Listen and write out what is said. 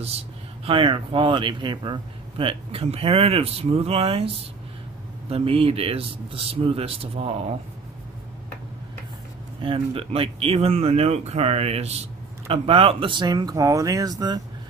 Is higher quality paper, but comparative smooth-wise, the Meade is the smoothest of all. And, like, even the note card is about the same quality as the